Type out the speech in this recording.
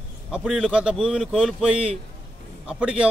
అప్పుడు వీళ్ళు కొంత భూమిని కోల్పోయి అప్పటికి.